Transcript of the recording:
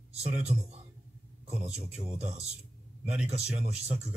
それともこの状況を打破する何かしらの秘策が。